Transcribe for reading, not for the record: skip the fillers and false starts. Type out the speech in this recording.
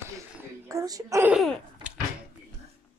Короче.